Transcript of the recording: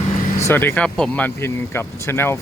สวัสดีครับ ผมมันพินกับ Channel.